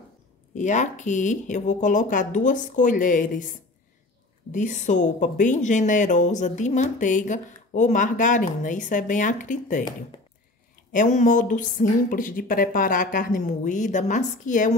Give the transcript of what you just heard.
E aqui eu vou colocar 2 colheres de sopa bem generosa de manteiga ou margarina. Isso é bem a critério. É um modo simples de preparar a carne moída, mas que é uma